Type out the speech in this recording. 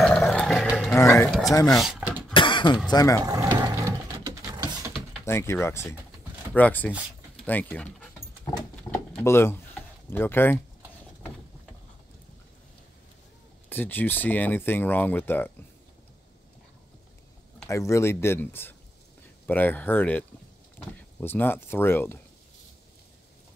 All right, time out. Time out. Thank you, Roxy. Roxy, thank you. Blue, you okay? Did you see anything wrong with that? I really didn't, but I heard it. Was not thrilled.